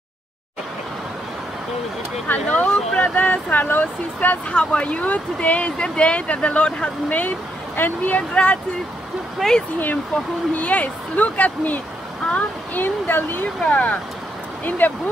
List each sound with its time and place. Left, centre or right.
2.2 s speech: left
4.5 s speech: left
9.4 s speech: centre
10.5 s speech: left
13.7 s speech: left
14.8 s speech: left